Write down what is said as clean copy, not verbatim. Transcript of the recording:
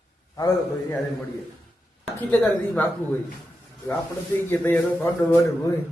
હાલો તો પછી ત્યાં મળીએ. આખી જગ્યા દી આખું હોય. આપણે થઈ ગયા તૈયાર, પાવડર બાવડર હોય.